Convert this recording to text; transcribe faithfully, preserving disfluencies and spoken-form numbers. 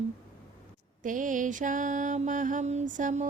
తేషామహం సమో.